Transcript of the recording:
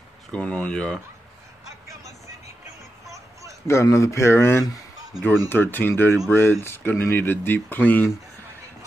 What's going on, y'all? Got another pair in. Jordan 13 Dirty Breds. Gonna need a deep clean.